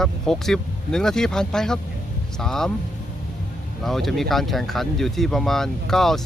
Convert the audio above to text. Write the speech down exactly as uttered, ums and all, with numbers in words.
ครับหกสิบเอ็ด นาทีผ่านไปครับ สาม เราจะมีการแข่งขันอยู่ที่ประมาณ